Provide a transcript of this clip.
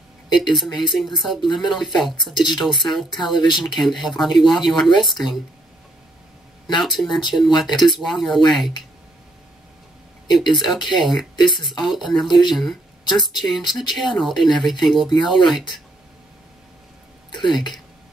It is amazing the subliminal effects a digital sound television can have on you while you are resting. Not to mention what it is while you're awake. It is okay, this is all an illusion, just change the channel and everything will be alright. Click.